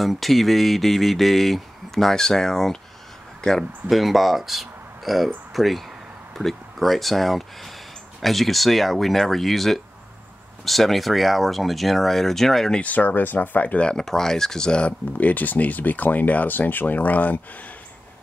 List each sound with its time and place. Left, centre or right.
0.0 s speech: centre
3.3 s a sound: centre
3.9 s speech: centre
12.8 s speech: left
13.7 s speech: centre
14.9 s speech: left